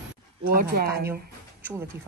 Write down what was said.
我转大妞住的地方。